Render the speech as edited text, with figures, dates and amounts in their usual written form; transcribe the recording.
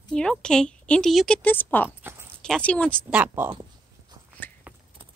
You're okay. Indy, you get this ball. Cassie wants that ball.